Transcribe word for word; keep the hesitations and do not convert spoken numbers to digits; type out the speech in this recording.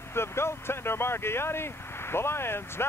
Of goaltender Margiani. The Lions now.